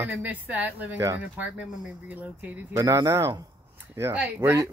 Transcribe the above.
Gonna miss that living in an apartment when we relocated here. But not now. Yeah. Right, where